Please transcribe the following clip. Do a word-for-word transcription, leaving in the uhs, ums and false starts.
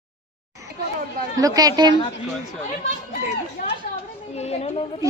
Look at him.